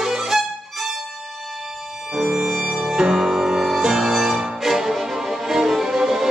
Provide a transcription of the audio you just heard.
(no speech)